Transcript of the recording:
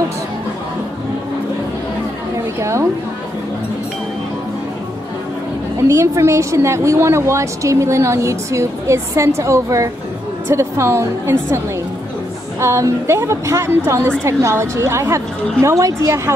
There we go. And the information that we want to watch Jamie Lynn on YouTube is sent over to the phone instantly. They have a patent on this technology. I have no idea how